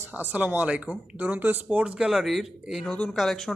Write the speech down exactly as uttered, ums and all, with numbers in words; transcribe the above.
আসসালামু আলাইকুম। দুরন্ত স্পোর্টস গ্যালারির এই নতুন কালেকশন।